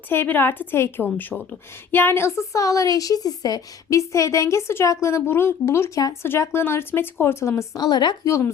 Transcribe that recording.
T1 artı T2 olmuş oldu. Yani ısı sağları eşit ise biz T denge sıcaklığını bulurken sıcaklığın aritmetik ortalamasını alarak yolumuza